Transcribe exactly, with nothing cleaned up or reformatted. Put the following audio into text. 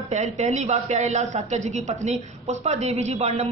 पहल, पहली बार प्यारेलाल शाक्य जी की पत्नी पुष्पा देवी जी वार्ड नंबर।